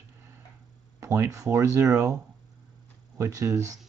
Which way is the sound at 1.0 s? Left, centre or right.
Right.